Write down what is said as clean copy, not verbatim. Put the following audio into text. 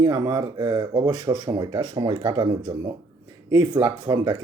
আমার অবসর সময়টা সময় কাটানোর জন্য এই প্ল্যাটফর্মটাকে।